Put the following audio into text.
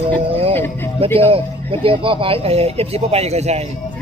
มาเจอพ่อพาย FC พ่อพายเอกชัย